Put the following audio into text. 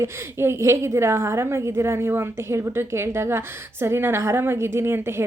ಹೇಗಿದ್ದೀರಾ, ಆರಾಮಾಗಿದ್ದೀರಾ ನೀವು ಅಂತ ಹೇಳ್ಬಿಟ್ಟು ಕೇಳಿದಾಗ, ಸರಿ ನಾನು ಆರಾಮಾಗಿದ್ದೀನಿ ಅಂತ ಹೇಳಿ.